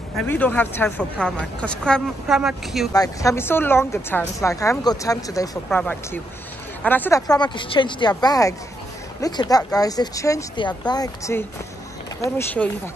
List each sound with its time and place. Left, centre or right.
0.2 s speech: centre
2.9 s a woman's voice: centre